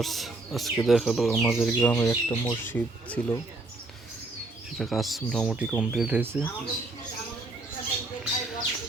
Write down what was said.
আজকে দেখাবো আমাদের গ্রামের একটা মসজিদ ছিল, সেটা কাজ মোটামুটি কমপ্লিট হয়েছে।